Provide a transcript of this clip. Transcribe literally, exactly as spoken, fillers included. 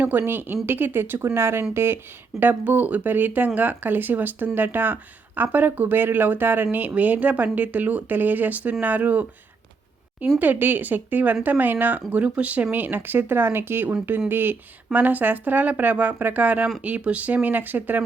కొని ఇంటికి తెచ్చుకున్నారంటే డబ్బు విపరీతంగా కలిసి వస్తుందట. అపర కుబేరులవుతారని వేద పండితులు తెలియజేస్తున్నారు. ఇంతటి శక్తివంతమైన గురు పుష్యమి నక్షత్రానికి ఉంటుంది. మన శాస్త్రాల ప్రభ ప్రకారం ఈ పుష్యమి నక్షత్రం.